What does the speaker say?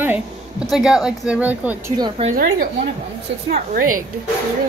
But they got like the really cool like $2 prize. I already got one of them, so it's not rigged. It's really